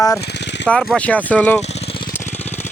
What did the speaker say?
আর তার পাশে আছে হলো।